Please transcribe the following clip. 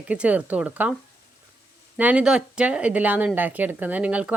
ചേർത്ത് കൊടുക്കാം. ഞാനിത് ഒറ്റ ഇതിലാണ് ഉണ്ടാക്കിയെടുക്കുന്നത്. നിങ്ങൾക്ക്.